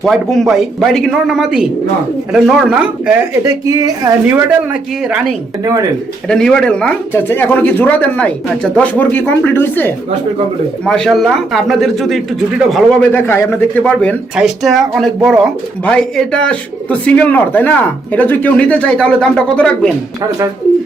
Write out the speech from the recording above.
White Bombay. ভাই, এটা কি নর না মাদি? নর। এটা নর না? এটা কি নিউ এডেল নাকি রানিং? নিউ। এটা নিউ এডেল না? আচ্ছা, এখনো কি জোড়া দেন নাই? আচ্ছা, 10 ভোর কি কমপ্লিট হয়েছে? 10 মিনিট কমপ্লিট হয়েছে। মাশাআল্লাহ। আপনাদের যদি একটু জুটিটা ভালোভাবে দেখায়, আপনারা দেখতে পারবেন সাইজটা অনেক বড়। ভাই, এটা তো সিঙ্গেল নর, তাই না? এটা যদি কেউ নিতে চায় তাহলে দামটা কত রাখবেন? 4.5।